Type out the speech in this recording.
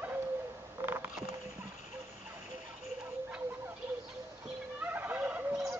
(no speech)